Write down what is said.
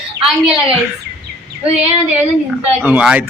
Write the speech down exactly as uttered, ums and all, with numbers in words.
ಹಂಗಿಲ್ಲ ಗೈಸ್, ಇವ್ರು ಏನಂತ ಹೇಳಿದ್ರೆ ನಿಂತ್ಕೊಳಕ್ಕೆ. ಹ್ಮ್, ಆಯ್ತು.